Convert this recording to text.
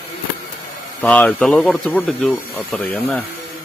താഴത്തുള്ളത് കുറച്ച് പൊട്ടിച്ചു, അത്രയും തന്നെ.